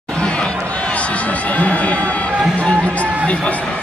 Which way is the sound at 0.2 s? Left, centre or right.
Left.